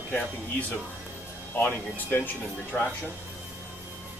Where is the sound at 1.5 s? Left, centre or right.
Left.